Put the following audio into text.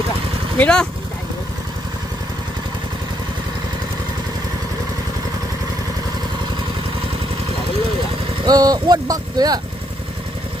มีปะ หัวมันเลยอ่ะ เอออ้วนบักเลยอะ